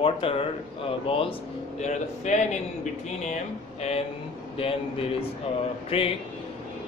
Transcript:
Water balls. There are the fan in between them, and then there is a tray.